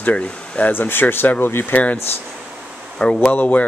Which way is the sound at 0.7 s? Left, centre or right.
Left.